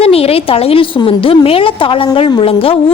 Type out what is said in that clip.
நீரை தலையில் சுமந்து மேளதாளங்கள் முழங்க.